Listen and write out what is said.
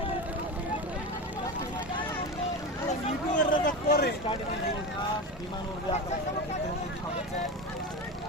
ইউটিউবাররা যা করে। বিমান উড়বে আকাশে। দেখতে পাচ্ছেন।